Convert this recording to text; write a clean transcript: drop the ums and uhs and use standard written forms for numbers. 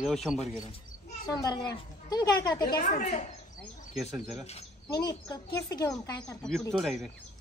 100 gram. 100 gram. तुम्ही काय करता केसांचं? केसांचं का? नाही नाही, केस घेऊन काय करता पुढे? विकतो डायरेक्ट.